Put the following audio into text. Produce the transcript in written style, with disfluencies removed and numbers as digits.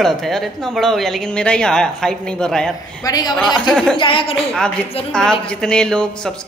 बड़ा था यार, इतना बड़ा हो गया, लेकिन मेरा ही हाइट नहीं बढ़ रहा यार। बढ़ेगा बढ़ेगा, जिम जाया करो। आप जितने लोग।